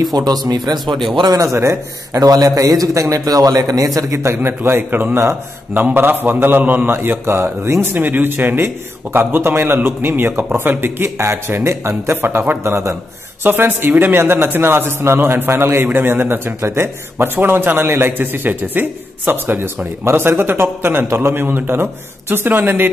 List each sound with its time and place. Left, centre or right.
0.0 s speech: right
1.3 s a man's voice: right
2.1 s a man's voice: right
4.4 s a man's voice: right
7.9 s a man's voice: right
16.6 s a man's voice: right
17.4 s a man's voice: right